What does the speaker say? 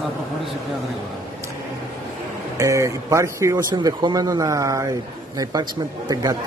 Να προχωρήσει πια γρήγορα. Υπάρχει ως ενδεχόμενο να υπάρξει.